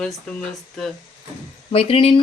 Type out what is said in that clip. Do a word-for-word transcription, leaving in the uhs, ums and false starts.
मस्त मस्त. मैत्रिणींनो.